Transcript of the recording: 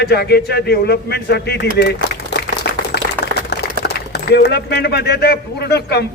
जागेच्या डेव्हलपमेंटसाठी दिले. डेव्हलपमेंटमध्ये तर पूर्ण.